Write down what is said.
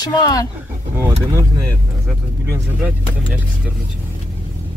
Кошмар. Вот, и нужно это, завтра бульон забрать, и потом няшки скормить.